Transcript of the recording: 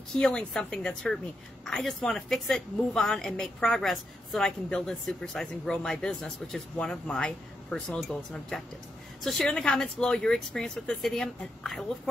Healing something that's hurt me. I just want to fix it, move on, and make progress so that I can build and supersize and grow my business, which is one of my personal goals and objectives. So share in the comments below your experience with this idiom, and I will, of course,